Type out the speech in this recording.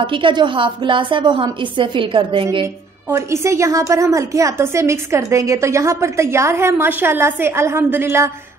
बाकी का जो हाफ ग्लास है वो हम इससे फिल कर देंगे और इसे यहाँ पर हम हल्के हाथों से मिक्स कर देंगे। तो यहाँ पर तैयार है माशाल्लाह से अल्हम्दुलिल्लाह।